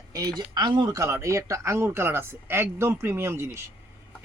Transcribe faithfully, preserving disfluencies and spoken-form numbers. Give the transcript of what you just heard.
এই যে আঙুর কালার, এই একটা আঙুর কালার আছে, একদম প্রিমিয়াম জিনিস।